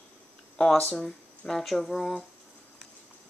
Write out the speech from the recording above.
Awesome match overall.